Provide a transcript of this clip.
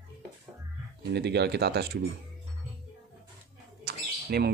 Ini tinggal kita tes dulu. Ini.